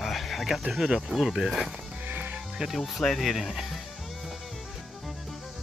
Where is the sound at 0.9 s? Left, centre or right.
Centre.